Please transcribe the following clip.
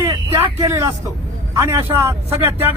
त्याग केलेला असतो आणि अशा सगळ्या त्याग.